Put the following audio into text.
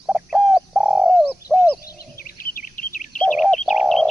(no speech)